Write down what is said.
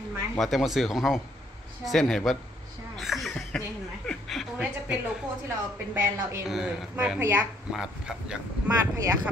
ว่าแต่มาซื้อของเฮา เซ็นให้เบิด ใช่พี่เนี่ยเห็นไหมตรงนี้จะเป็นโลโก้ที่เราเป็นแบรนด์เราเองเลยมาดพยัคฆ์ มาดพยัคฆ์ มาดพยัคฆ์ค่ะ